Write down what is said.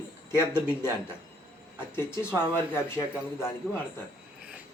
తీర్థ బిందె అంటారు. అది తెచ్చి స్వామివారికి అభిషేకానికి దానికి వాడతారు.